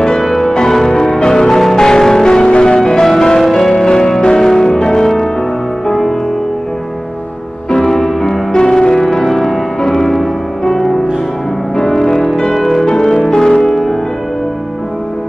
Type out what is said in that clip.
(no speech)